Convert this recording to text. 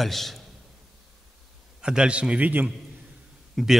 Дальше. А дальше мы видим.